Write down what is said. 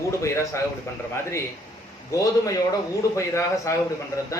ஊடு பயிராக சாகுபடி பண்ணுற மாதிரி கோதுமையோட ஊடு பயிராக சாகுபடி பண்ணுறது தான்.